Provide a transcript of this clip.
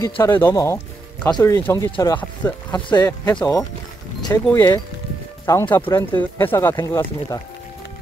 전기차를 넘어 가솔린 전기차를 합세해서 최고의 자동차 브랜드 회사가 된 것 같습니다.